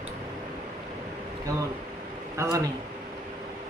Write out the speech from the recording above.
কেমন? তাজা নেই।